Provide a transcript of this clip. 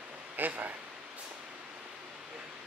Echt waar.